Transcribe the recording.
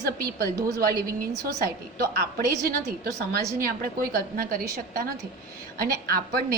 The people, those are living in society. તો આપણે જ નથી તો સમાજની આપણે કોઈ કલ્પના કરી શકતા નથી અને આપણને.